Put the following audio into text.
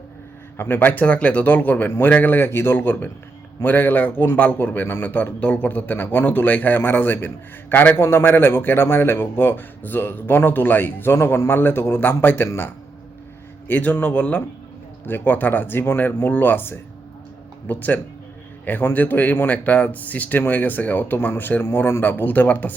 আপনি বাচ্চা থাকলে তো দল করবেন, মইরা গেলে কি দল করবেন? মইরা গেলে কোন বাল করবেন? আপনি তো আর দল করতে না, গণতুলাই খায় মারা যাইবেন। কারে কোনদা মারা লাইব, কেডা মারা লাইব, গণতুলাই জনগণ মারলে তো কোনো দাম পাইতেন না। এই জন্য বললাম যে কথাটা জীবনের মূল্য আছে, বুঝছেন? এখন যেহেতু এমন একটা সিস্টেম হয়ে গেছে, অত মানুষের মরণটা বলতে পারতাছে।